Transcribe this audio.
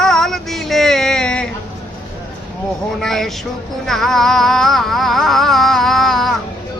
দিলে মোহনায় শুকুনা।